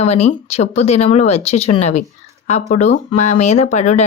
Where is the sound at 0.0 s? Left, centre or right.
Left.